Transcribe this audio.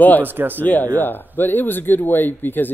Keep us guessing. Yeah. But it was a good way because